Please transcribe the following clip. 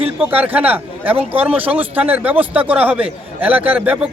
শিল্প কারখানা এবং কর্মসংস্থানের ব্যবস্থা করা হবে। এলাকার ব্যাপক।